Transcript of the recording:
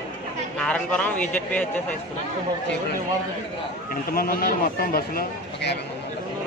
Narayanapuram VZPHS high school. ఎంతమంది ఉన్నారు మొత్తం బస్సులో?